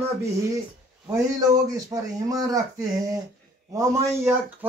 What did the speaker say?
बिही, वही लोग इस पर ईमान रखते हैं। वमन यकफुर।